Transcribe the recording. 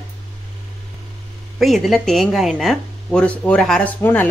இப்போ இதில் தேங்காய் எண்ணெய் ஒரு அரை ஸ்பூன்.